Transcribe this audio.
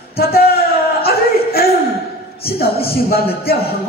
Thāda arui, shanao ishiwui vangla teo hāng.